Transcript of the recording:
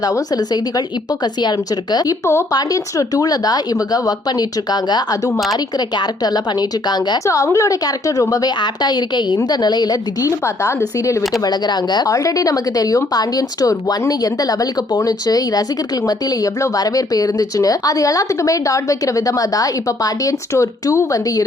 சில செய்திகள் இப்போ கசிய ஆரம்பிச்சிருக்கு. இப்போ பாண்டியன் ஸ்டோர் 2ல தான் இவங்க ஒர்க் பண்ணிட்டு இருக்காங்க. அதுவும் மாறிக்கிற கேரக்டர்ல பண்ணிட்டு இருக்காங்க. சோ அவங்களோட கேரக்டர் ரொம்பவே ஆப்டா இருக்க இந்த நிலையில திடீர்னு பார்த்தா அந்த சீரியல் விட்டு விலகுறாங்க. ஆல்ரெடி நமக்கு தெரியும் பாண்டியன் ஸ்டோர் 1 எந்த லெவலுக்கு போனுச்சு, ரசிகர்களுக்கு மத்தியில எவ்வளவு வரவேற்பு இருந்துச்சுன்னு. அது எல்லாத்துக்குமே டாட் வைக்கிற விதமா தான் இப்ப பாண்டியன் ஸ்டோர் 2 வந்து.